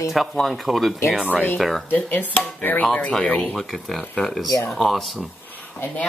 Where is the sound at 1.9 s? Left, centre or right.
Left.